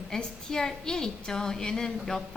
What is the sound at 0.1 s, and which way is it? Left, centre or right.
A woman's voice, centre.